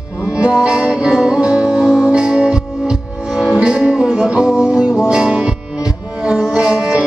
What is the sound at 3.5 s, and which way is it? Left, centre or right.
Music, right.